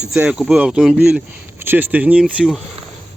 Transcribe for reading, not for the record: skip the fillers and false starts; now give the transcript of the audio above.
Це я купив автомобіль в чистих німців.